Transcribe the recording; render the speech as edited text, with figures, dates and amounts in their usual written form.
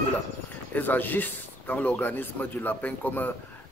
Là. Elles agissent dans l'organisme du lapin comme